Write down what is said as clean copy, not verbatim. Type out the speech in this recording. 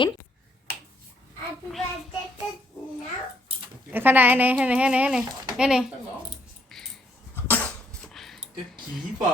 এখানে এনে এনে এনে এনে এনে। কি?